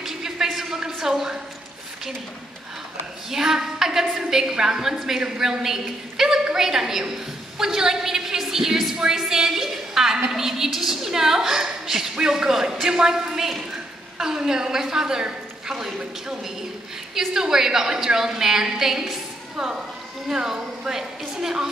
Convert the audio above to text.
Keep your face from looking so skinny. Yeah, I've got some big round ones made of real mink. They look great on you. Would you like me to pierce the ears for you, Sandy? I'm gonna be a beautician, you know. She's real good. Do mine for me. Oh, no, my father probably would kill me. You still worry about what your old man thinks? Well, no, but isn't it awful?